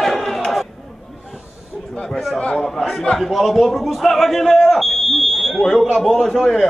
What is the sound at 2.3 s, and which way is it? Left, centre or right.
A man's voice, centre.